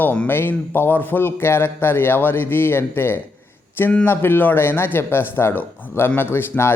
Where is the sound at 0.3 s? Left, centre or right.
Left.